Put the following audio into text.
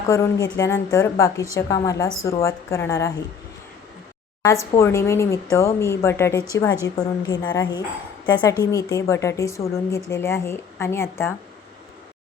करून घेतल्यानंतर बाकीच्या कामाला सुरुवात करणार आहे. आज पौर्णिमेनिमित्त मी बटाट्याची भाजी करून घेणार आहे. त्यासाठी मी इथे बटाटे सोलून घेतलेले आहे आणि आता.